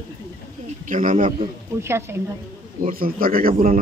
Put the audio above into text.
क्या नाम है आपका? उषा सेंगर। और संस्था का क्या पूरा नाम?